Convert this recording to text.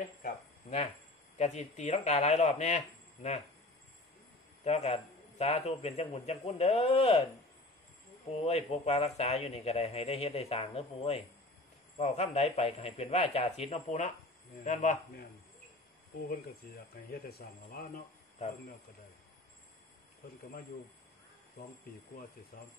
ครับ นะ ก็สิตีลังกาหลายรอบแน่นะ แต่ว่าก็สาธุเป็นจังบุญจังคุณเด้อ ปู่เอ้ย ปกปักรักษาอยู่นี่ก็ได้ ให้ได้เฮ็ดได้สร้างเด้อปู่เอ้ย เว้าคำใดไปก็ให้เป็นวาจาสิทธิ์เนาะปู่เนาะ แม่นบ่ แม่น ปู่เพิ่นก็สิอยากให้เฮ็ดให้สร้างละว่าเนาะ ครับ เพิ่นแล้วก็ได้ เพิ่นก็มาอยู่ 2 ปีกว่าสิ 3